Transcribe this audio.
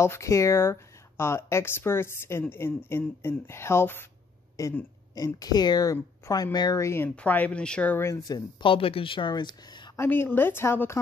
Healthcare experts in health, in care and primary and private insurance and public insurance. I mean, let's have a